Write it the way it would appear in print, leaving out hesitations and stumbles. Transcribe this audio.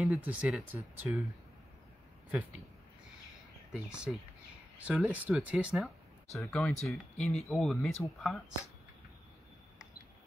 To set it to 250 DC. So let's do a test now. So going to all the metal parts.